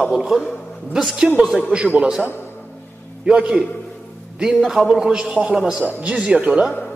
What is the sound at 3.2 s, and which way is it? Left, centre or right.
Speech, centre.